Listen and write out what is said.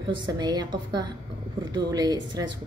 Wuxuu sameeyaa qofka hurdo u leeyahay, stressku.